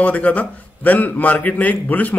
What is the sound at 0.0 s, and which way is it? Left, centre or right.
A man's voice, left.